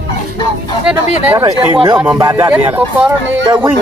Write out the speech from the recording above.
En omio ineno. Ento iŋeo mom ba Daniela. Koporo ni. Ka winy.